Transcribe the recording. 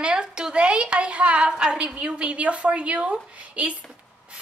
Today I have a review video for you. It's